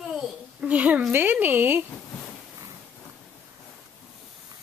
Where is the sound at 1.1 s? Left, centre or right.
Right.